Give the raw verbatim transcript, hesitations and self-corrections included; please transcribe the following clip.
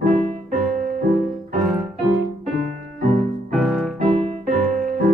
(no speech)